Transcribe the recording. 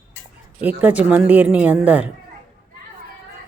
એક જ મંદિરની અંદર.